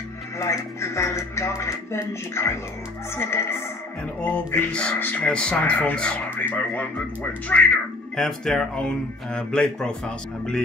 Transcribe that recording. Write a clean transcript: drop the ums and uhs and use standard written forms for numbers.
Light, Darkling, Vengeance, Kylo, Snippets. And all these sound fonts have their own blade profiles. I believe.